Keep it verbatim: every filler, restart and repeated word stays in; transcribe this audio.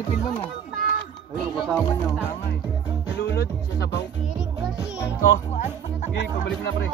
Ayun, kasama niyo. Nalunod sa sabaw. Oh. Sige, pabalik na pre.